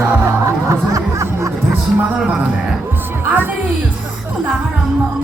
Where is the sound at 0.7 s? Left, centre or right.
Right.